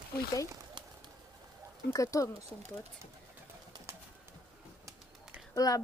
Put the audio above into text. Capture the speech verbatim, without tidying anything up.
Uite-i. Încă tot nu sunt toți. Ăla.